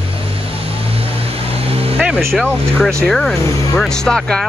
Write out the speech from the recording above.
Hey Michelle, it's Chris here, and we're in Stock Island.